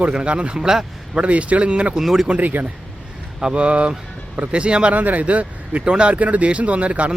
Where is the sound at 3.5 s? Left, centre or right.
Right.